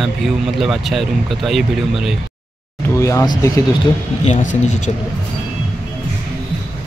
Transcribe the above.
View मतलब अच्छा है रूम का। तो आइए वीडियो में रहिए। तो यहाँ से देखिए दोस्तों, यहाँ से नीचे चलो।